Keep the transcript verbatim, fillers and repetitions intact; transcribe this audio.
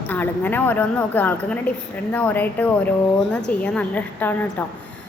ആളിങ്ങനെ ഓരോന്ന് നോക്കുക. ആൾക്കിങ്ങനെ ഡിഫറെൻറ്റ് ഓരോയിട്ട് ഓരോന്ന് ചെയ്യാൻ നല്ല ഇഷ്ടമാണ് കേട്ടോ.